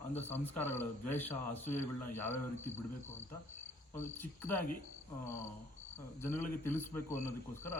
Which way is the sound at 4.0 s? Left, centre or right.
Centre.